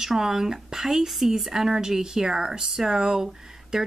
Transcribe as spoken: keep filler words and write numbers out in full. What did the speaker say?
Strong Pisces energy here. So there